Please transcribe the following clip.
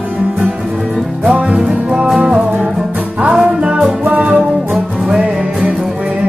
Going to blow. I don't know which way the wind.